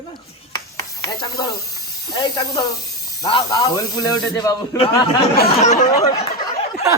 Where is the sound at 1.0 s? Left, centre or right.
Centre.